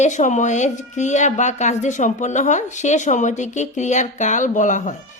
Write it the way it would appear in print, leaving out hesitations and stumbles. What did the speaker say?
সময়ে ক্রিয়া বা কাজটি সম্পন্ন হয় সে সময়টিকে ক্রিয়ার কাল বলা হয়।